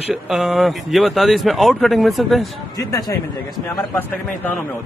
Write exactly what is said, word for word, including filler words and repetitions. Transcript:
आ, ये बता दें, इसमें आउट कटिंग मिल सकते हैं? जितना चाहिए मिल जाएगा। इसमें हमारे पास तकरीबन थानों में होता।